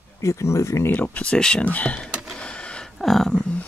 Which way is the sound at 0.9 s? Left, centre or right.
Left.